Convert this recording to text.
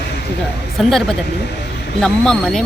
ಸಂದರ್ಭದಲ್ಲಿ ನಮ್ಮ ಮನೆ.